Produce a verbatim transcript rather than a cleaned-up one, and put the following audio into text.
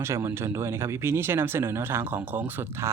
ชัยมนชนด้วยนะครับ อี พี นี้ชัยนำเสนอแนวทางของโค้งสุดท้าย